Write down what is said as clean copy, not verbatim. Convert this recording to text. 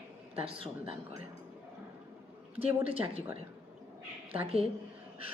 তার শ্রমদান করে। যে বোর্ডে চাকরি করে তাকে।